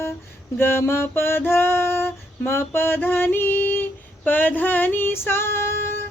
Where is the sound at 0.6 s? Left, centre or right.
Left.